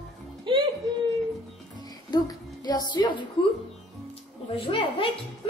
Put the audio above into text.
Donc, bien sûr, du coup, on va jouer avec.